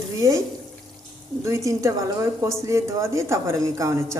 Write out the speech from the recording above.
ধুয়েই দুই তিনটা ভালোভাবে কষলিয়ে ধোয়া দিয়ে তারপরে আমি কাউনের।